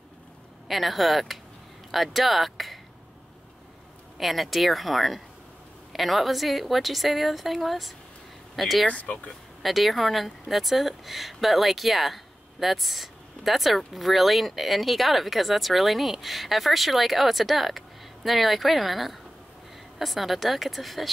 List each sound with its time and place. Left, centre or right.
0.7 s speech: centre
4.2 s speech: centre
8.8 s speech: left
9.6 s speech: centre